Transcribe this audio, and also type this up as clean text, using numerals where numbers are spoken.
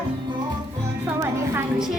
สวัสดีค่ะ หนูชื่อ